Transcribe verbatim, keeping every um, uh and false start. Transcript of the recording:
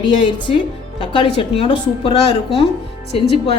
Ready ஆயிடுச்சு. தக்காளி சட்னியோட சூப்பராக இருக்கும். செஞ்சு பாருங்க.